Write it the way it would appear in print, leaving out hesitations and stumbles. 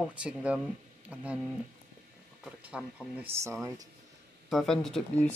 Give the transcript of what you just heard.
Bolting them, and then I've got a clamp on this side. So I've ended up using